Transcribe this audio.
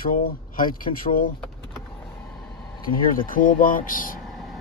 Control, height control. You can hear the cool box.